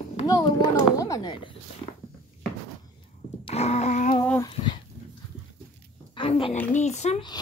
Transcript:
Another one eliminated. Oh, I'm gonna need some.